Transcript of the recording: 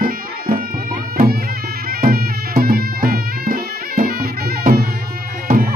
(no speech)